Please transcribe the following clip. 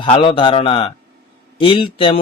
ভালো ধারণা। ইল।